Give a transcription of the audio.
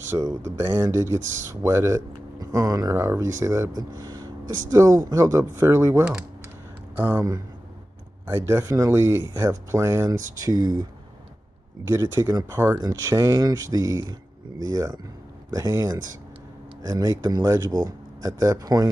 So the band did get sweated on, or however you say that, but it still held up fairly well. I definitely have plans to get it taken apart and change the hands and make them legible. At that point,